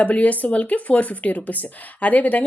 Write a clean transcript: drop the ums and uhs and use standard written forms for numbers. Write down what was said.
EWS వాళ్ళకి 450 rupees. అదేవిధంగా.